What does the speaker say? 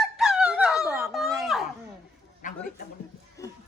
กูไม่บอกมึงไง นั่งบนนี้นั่งบนนี้